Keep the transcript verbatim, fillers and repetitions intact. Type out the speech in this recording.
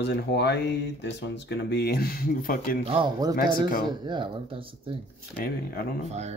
Was in Hawaii. This one's gonna be in fucking Oh, what if Mexico. That is it? Yeah, what if that's the thing? Maybe. I don't know. Fire.